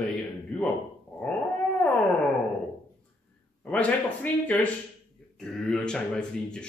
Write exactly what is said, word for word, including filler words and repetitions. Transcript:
Een duo. Oh. Maar wij zijn toch vriendjes? Tuurlijk zijn wij vriendjes.